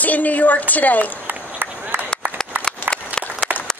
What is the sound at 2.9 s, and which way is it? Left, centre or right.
Applause, centre.